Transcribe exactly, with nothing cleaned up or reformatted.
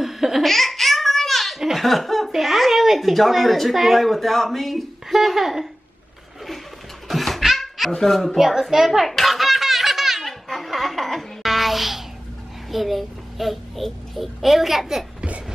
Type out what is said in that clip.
See, I know what Did y'all go to Chick-fil-A without me? Let's go to the park. Yeah, let's go to the park. Hi. Hey, hey, hey, hey, hey, look at this.